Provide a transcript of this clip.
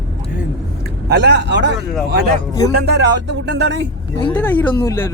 അല്ല, അവിടെ ഫുഡ് എന്താ? രാവിലത്തെ ഫുഡ് എന്താണ്? നിന്റെ കയ്യിലൊന്നുമില്ല.